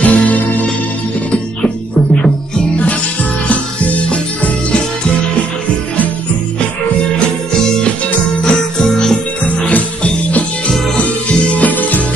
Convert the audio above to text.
(no speech)